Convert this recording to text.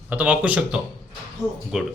आता वाकू शकतो? हो. गुड.